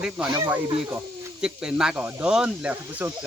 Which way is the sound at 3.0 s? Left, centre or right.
Right.